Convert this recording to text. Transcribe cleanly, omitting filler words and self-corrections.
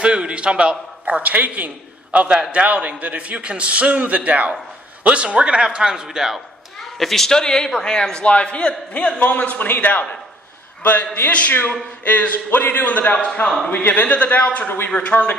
Food. He's talking about partaking of that doubting, that if you consume the doubt. Listen, we're going to have times we doubt. If you study Abraham's life, he had moments when he doubted. But the issue is, what do you do when the doubts come? Do we give in to the doubts or do we return to